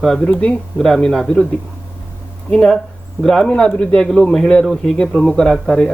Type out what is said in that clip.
ಅಭಿವೃದ್ಧಿ, ಗ್ರಾಮೀಣಾಭಿವೃದ್ಧಿ. ಇನ್ನು ಗ್ರಾಮೀಣಾಭಿವೃದ್ಧಿಯಾಗಲು ಮಹಿಳೆಯರು ಹೇಗೆ ಪ್ರಮುಖರಾಗ್ತಾರೆ?